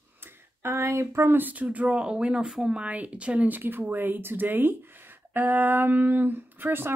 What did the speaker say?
I promised to draw a winner for my challenge giveaway today. First I